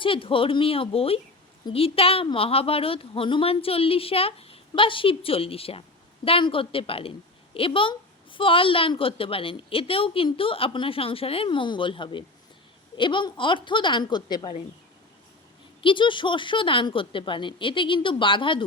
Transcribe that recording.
ধর্মীয় বই, গীতা, মহাভারত, হনুমান চল্লিশা বা শিব চল্লিশা দান করতে পারেন এবং ফল দান করতে পারেন, এতেও কিন্তু আপনার সংসারের মঙ্গল হবে। এবং অর্থ দান করতে পারেন, কিছু শস্য দান করতে পারেন, এতে কিন্তু বাধা দূর।